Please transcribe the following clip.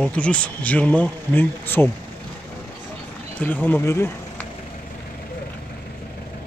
620 000 сом. Телефон номери.